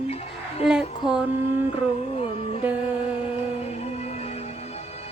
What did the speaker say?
และคนร่วมเดิน